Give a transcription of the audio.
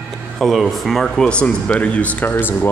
Hello, from Mark Wilson's Better Used Cars in